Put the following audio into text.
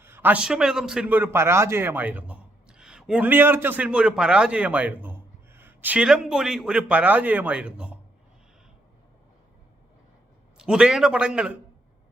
അശ്വമേധം cinema ഒരു പരാജയമായിരുന്നു. Unniyarcha cinema ഒരു പരാജയമായിരുന്നു. ചിലമ്പൊലി ഒരു പരാജയമായിരുന്നു. ഉദയയുടെ പടങ്ങൾ.